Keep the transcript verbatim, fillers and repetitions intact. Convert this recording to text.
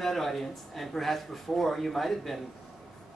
That audience, and perhaps before you might have been.